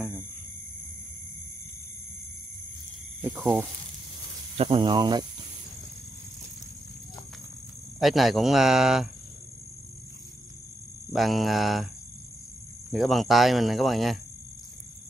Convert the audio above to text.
Ếch khô rất là ngon đấy. Ếch này cũng bằng nửa bàn tay mình này các bạn nha.